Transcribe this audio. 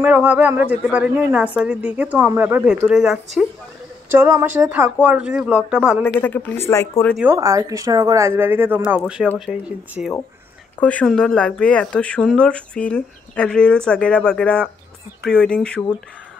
অভাবে আমরা যেতে পারিনি ওই নার্সারির দিকে, তো আমরা আবার ভেতরে যাচ্ছি। চলো আমার সাথে থাকো, আর যদি ব্লগটা ভালো লেগে থাকে প্লিজ লাইক করে দিও। আর কৃষ্ণনগর রাজবাড়িতে তোমরা অবশ্যই অবশ্যই যেও, খুব সুন্দর লাগবে, এত সুন্দর feel, reels বাগেরা বাগেরা, pre wedding shoot.